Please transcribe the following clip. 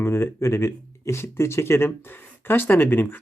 Böyle bir eşittir çekelim. Kaç tane birim küp